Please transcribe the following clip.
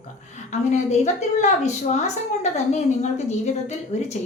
അങ്ങനെ ദൈവത്തിലുള്ള വിശ്വാസം കൊണ്ട് തന്നെ നിങ്ങൾക്ക് ജീവിതത്തിൽ ഒരു